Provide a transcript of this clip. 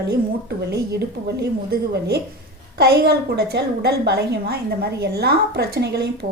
வலி, மூட்டு வலி, இடுப்பு வலி, முதுகு வலி, கைகால் குடைச்சல், உடல் பலகீனமாக இந்த மாதிரி எல்லா பிரச்சனைகளையும்.